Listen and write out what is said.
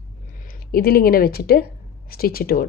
ഇതിലിങ്ങനെ വെച്ചിട്ട് സ്റ്റിച്ചിട്ട് കൊടുക്കും.